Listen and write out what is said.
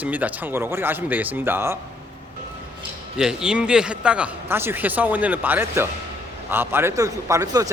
참고로 그렇게 아시면 되겠습니다. 예, 임대했다가 다시 회수하고 있는 파레트. 아, 파레트.